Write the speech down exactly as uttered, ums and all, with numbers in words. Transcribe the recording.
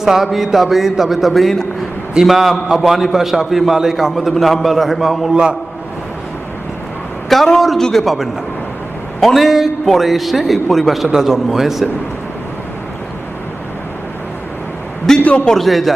সাহাবি, তাবেইন, তাবে তাবেইন, ইমাম আবু হানিফা, শাফি, মালিক, আহমদ বিন হাম্বল রাহিমাহুল্লাহ কারোর যুগে পাবেন না। অনেক পরে এসে এই পরিভাষাটা জন্ম হয়েছে। দ্বিতীয় পর্যায়ে যায়।